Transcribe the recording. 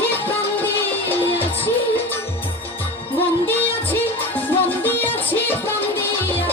প্রাণ দিয়াছি, মন দিয়াছি, মন দিয়াছি, প্রাণ।